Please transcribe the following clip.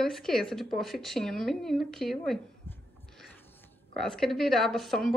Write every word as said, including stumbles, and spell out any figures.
Eu esqueço de pôr a fitinha no menino aqui, ué. Quase que ele virava só um